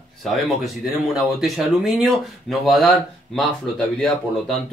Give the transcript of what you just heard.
Sabemos que si tenemos una botella de aluminio nos va a dar más flotabilidad, por lo tanto